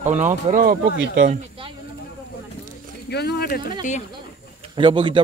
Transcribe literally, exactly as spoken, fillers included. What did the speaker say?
Oh, no, pero poquito. Yo no agarré tortilla. Yo poquito.